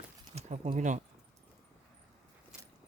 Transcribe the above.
ครับผมพี่น้อง